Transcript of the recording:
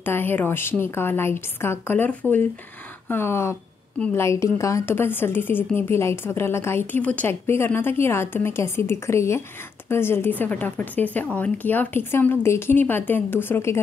है रोशनी का, लाइट्स का, कलरफुल लाइटिंग का। तो बस जल्दी से जितनी भी लाइट्स वगैरह लगाई थी वो चेक भी करना था कि रात में कैसी दिख रही है। तो बस जल्दी से फटाफट से इसे ऑन किया और ठीक से हम लोग देख ही नहीं पाते हैं दूसरों के घर।